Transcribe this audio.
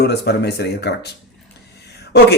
S Parameswara Iyer, correct. Okay.